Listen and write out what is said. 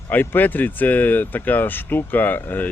Айпетрі — це така штука,